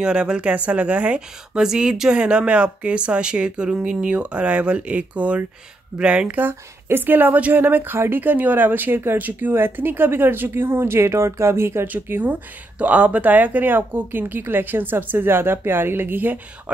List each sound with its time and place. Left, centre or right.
0.0 s speech: centre
6.3 s speech: right
12.1 s speech: right
12.7 s speech: right